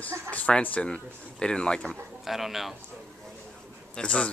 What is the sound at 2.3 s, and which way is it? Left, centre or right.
Speech, centre.